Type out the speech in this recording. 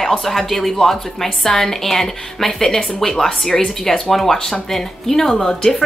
I also have daily vlogs with my son and my fitness and weight loss series if you guys want to watch something, you know, a little different.